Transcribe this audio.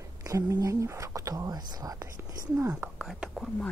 Для меня не фруктовая сладость. Не знаю, какая-то гурман.